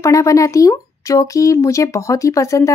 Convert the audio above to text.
पना बनाती हूँ जो कि मुझे बहुत ही पसंद।